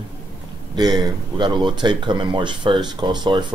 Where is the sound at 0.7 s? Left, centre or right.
Centre.